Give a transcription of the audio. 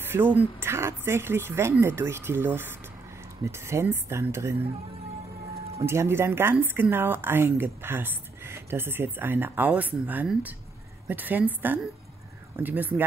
Flogen tatsächlich Wände durch die Luft mit Fenstern drin. Und die haben die dann ganz genau eingepasst. Das ist jetzt eine Außenwand mit Fenstern und die müssen